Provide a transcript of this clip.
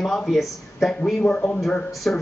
Obvious that we were under.